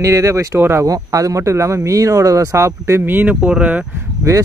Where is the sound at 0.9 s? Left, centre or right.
Right; by 3.8 s centre.